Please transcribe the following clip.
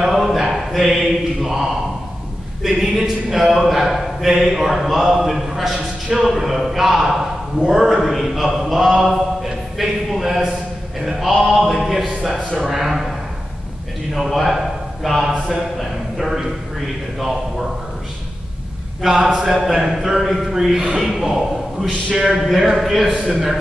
That they belong. They needed to know that they are loved and precious children of God, worthy of love and faithfulness and all the gifts that surround that. And you know what? God sent them 33 adult workers. God sent them 33 people who shared their gifts and their